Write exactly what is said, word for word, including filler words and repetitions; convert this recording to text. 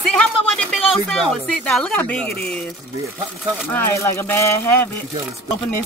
See how much was that big old sandwich? Six dollars. Six dollars. Look how big it is. Yeah, pop the top, man. All right, like a bad habit. Open this.